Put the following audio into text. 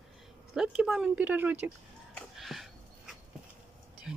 Сладкий мамин пирожочек.